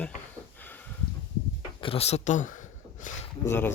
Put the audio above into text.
Красота. Зараз.